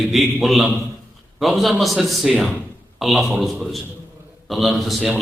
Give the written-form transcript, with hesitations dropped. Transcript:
দিক বললাম। রমজান মাসের সিয়াম আল্লাহ ফরজ করেছেন। রমজান মাসের সিয়াম।